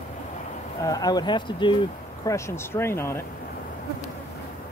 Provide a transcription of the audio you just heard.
I would have to do crush and strain on it.